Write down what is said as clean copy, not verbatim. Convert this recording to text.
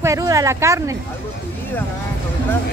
Cueruda la carne. Algo tullida, ¿verdad?